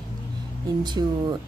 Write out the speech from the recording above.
into